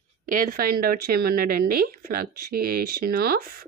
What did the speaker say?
ఏది find out చేయమన్నాడండి? Fluctuation of.